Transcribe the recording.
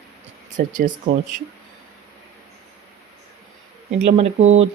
Set చేసుకోవచ్చు. ఇంట్లో మనకు.